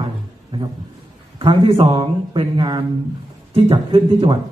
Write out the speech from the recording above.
นะครับ ครั้งที่สองเป็นงานที่จัดขึ้นที่จังหวัด